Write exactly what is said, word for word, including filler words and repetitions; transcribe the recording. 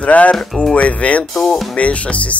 O evento Mexa-se.